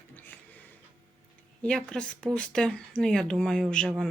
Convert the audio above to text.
Як розпусте. Ну, я думаю, вже воно.